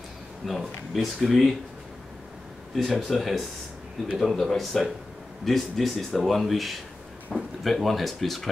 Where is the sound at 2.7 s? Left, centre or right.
Centre.